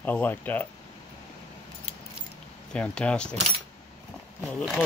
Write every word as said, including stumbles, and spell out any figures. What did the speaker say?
I like that. Fantastic. Well,